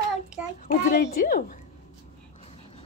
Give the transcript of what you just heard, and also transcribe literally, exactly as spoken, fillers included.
What did I do?